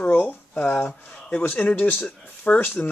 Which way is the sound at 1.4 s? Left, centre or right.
Left.